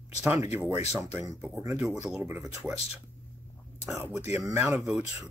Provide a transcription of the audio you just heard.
It's time to give away something, but we're going to do it with a little bit of a twist. With the amount of votes